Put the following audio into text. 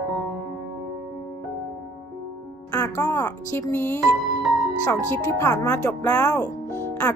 ก็คลิปนี้2คลิปที่ผ่านมาจบแล้ว